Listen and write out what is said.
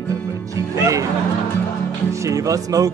When she came, she was smoking.